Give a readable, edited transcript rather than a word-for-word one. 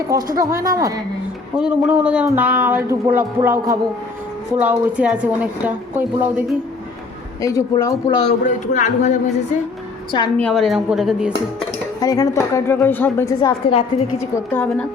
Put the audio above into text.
কষ্টটা হয় না আমার, ওই জন্য মনে হলো যেন না আবার একটু পোলাও পোলাও খাবো। পোলাও বেঁচে আছে অনেকটা, কই পোলাও দেখি, এই যে পোলাও, পোলাওয়ের উপরে একটু করে আলু ভাজা বেঁচেছে, চাটনি আবার এরকম করে রেখে দিয়েছে। আর এখানে তরকারি টরকারি সব বেঁচেছে, আজকে রাত্রিরে কিছু করতে হবে না।